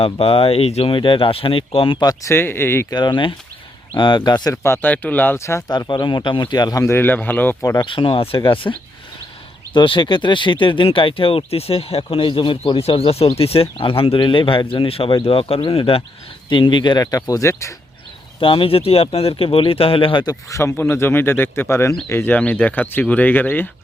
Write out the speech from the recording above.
বা এই জমিটায় রাসায়নিক কম পাচ্ছে, এই কারণে গাছের পাতা একটু লালচা, তারপরে মোটামুটি আলহামদুলিল্লাহ ভালো প্রোডাকশনও আছে গাছে। তো সেক্ষেত্রে শীতের দিন কাইঠা উঠতেছে, এখন এই জমির পরিচর্যা চলতেছে আলহামদুলিল্লাহ। ভাইয়ের জন্য সবাই দোয়া করবেন। এটা 3 বিঘার একটা প্রজেক্ট। তো আমি যদি আপনাদেরকে বলি তাহলে হয়তো সম্পূর্ণ জমিটা দেখতে পারেন। এই যে আমি দেখাচ্ছি ঘুরে ঘুরে।